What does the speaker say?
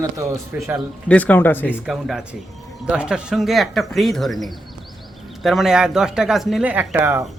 তো special discount আছে। Discount আছে। 10টার সঙ্গে একটা ফ্রি ধরে নিন, তার মানে 10টা গাছ নিলে একটা।